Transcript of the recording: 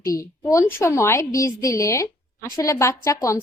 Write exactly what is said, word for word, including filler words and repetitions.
কোন সময় বীজ দিলে আসলে বাচ্চা।